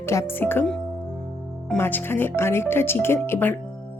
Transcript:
Capsicum, মাঝখানে আরেকটা chicken. এবার